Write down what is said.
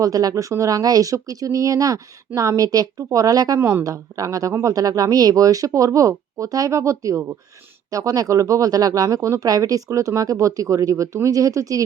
বলতে লাগলো, শুনো রাঙ্গা, এসব কিছু নিয়ে না না মেতে একটু পড়ালেখায় মন দাও। রাঙ্গা তখন বলতে লাগলো, আমি এই বয়সে পড়বো, কোথায় বা ভর্তি হবো? তখন একলব্য বলতে লাগলো, আমি কোনো প্রাইভেট স্কুলে তোমাকে ভর্তি করে দিব, তুমি যেহেতু।